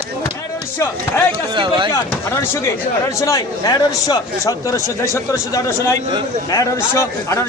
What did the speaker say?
1800, এই কাজকি পাইকার, 1800 কে, 1800 নাই, 1800, 1700, 1700, 1800 নাই, 1800, 1800।